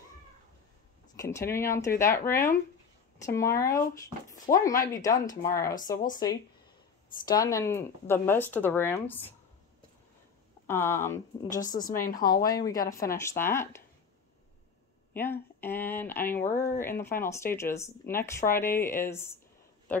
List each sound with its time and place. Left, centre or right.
1.1 s speech: centre
7.2 s speech: centre
10.7 s speech: centre
12.0 s speech: left
12.4 s speech: centre
15.1 s speech: centre